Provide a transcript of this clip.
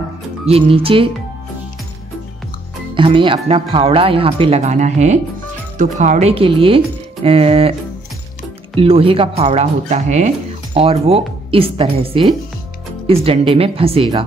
ये नीचे हमें अपना फावड़ा यहाँ पे लगाना है। तो फावड़े के लिए लोहे का फावड़ा होता है और वो इस तरह से इस डंडे में फंसेगा।